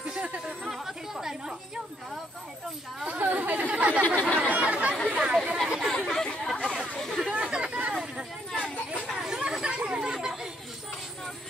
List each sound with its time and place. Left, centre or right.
0.2 s a sound: right
0.7 s chatter: centre
3.1 s chatter: right
4.0 s chatter: left
4.5 s chatter: right
5.9 s chatter: centre
7.2 s chatter: centre
8.5 s a sound: centre
9.1 s chatter: centre